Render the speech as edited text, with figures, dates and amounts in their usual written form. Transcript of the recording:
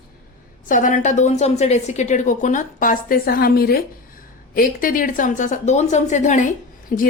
साधारणतः 2 चमचे desiccated coconut, 5 ते 6 मिरे, 1 ते 1.5 चमचा, 2 चमचे धणे, जिरे.